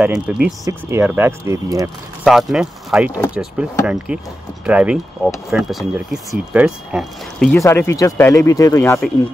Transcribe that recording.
Variant पे भी 6 airbags दे दिए हैं। साथ में height adjustable front की ड्राइविंग और फ्रंट पैसेंजर की सीट बेल्ट्स हैं। तो ये सारे फीचर्स पहले भी थे, तो यहाँ पे इन